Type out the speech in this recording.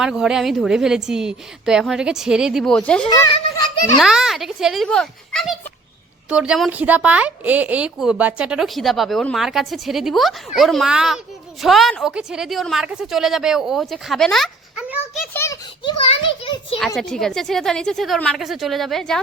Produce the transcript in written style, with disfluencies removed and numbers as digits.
আমার ঘরে আমি ধরে ফেলেছি, তো এখন এটাকে ছেড়ে দিব। না, এটাকে ছেড়ে দিব। তোর যেমন খিদা পায়, এই বাচ্চাটারও খিদা পাবে। ওর মার কাছে ছেড়ে দিব। ওর মা, শোন, ওকে ছেড়ে দিয়ে ওর মার কাছে চলে যাবে। ও হচ্ছে খাবে না। আমি ওকে ছেড়ে দিব, আমি ছেড়ে। আচ্ছা ঠিক আছে, ছেড়ে তো নিচে ছেড়ে ওর মার কাছে চলে যাবে, যা।